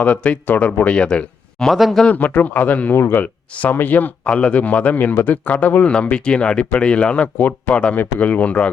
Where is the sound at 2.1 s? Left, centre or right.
Left.